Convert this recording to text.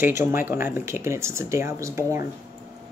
Angel Michael and I've been kicking it since the day I was born.